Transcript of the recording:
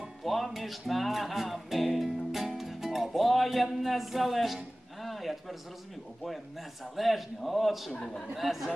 Поміж нами. Обоє незалежні. А, я тепер зрозумів, обоє незалежні. От що було. Незалежні.